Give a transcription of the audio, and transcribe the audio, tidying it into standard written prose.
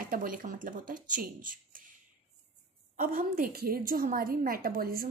Metabolic का मतलब होता है चेंज। अब हम देखें जो हमारी मेटाबॉलिज्म।